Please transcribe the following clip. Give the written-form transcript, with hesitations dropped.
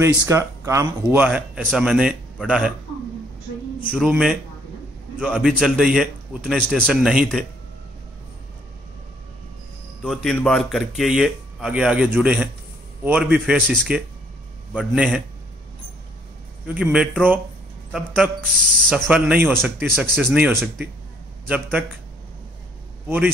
में इसका काम हुआ है, ऐसा मैंने पढ़ा है। शुरू में जो अभी चल रही है उतने स्टेशन नहीं थे, 2-3 बार करके ये आगे आगे जुड़े हैं और भी फेस इसके बढ़ने हैं, क्योंकि मेट्रो तब तक सफल नहीं हो सकती, सक्सेस नहीं हो सकती जब तक पूरी।